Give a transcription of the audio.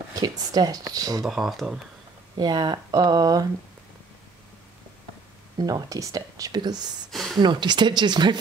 Cute Stitch. Or the heart on. Yeah, or Naughty Stitch, because Naughty Stitch is my